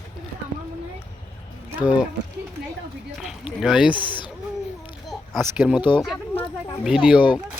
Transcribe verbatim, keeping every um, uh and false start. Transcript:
তো গাইস, আজকের মতো ভিডিও।